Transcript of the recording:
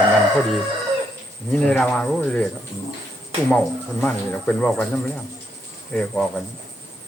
นั่นพอดี นี่ในรามาโอ้ยเรียก ผู้เมาคนมานี่เราเป็นเว้ากันยามแลง เรียกออกกัน